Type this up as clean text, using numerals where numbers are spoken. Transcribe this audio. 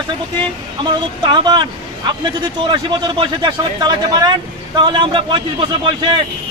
প্রতি আমার উদাত্ত আহ্বান, আপনি যদি 84 বছর বয়সে দেশ চালাতে পারেন, তাহলে আমরা 35 বছর বয়সে।